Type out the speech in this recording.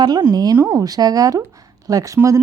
నేను, ఉషా గారు, లక్ష్మీవదిన.